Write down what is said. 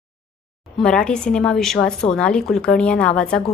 Marathi cinema विश्वात सोनाली कुलकर्णी या नावाचा.